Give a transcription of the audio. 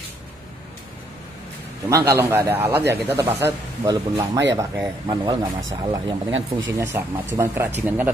Cuma kalau nggak ada alat ya kita terpaksa walaupun lama ya pakai manual nggak masalah. Yang penting kan fungsinya sama. Cuman kerajinan kan.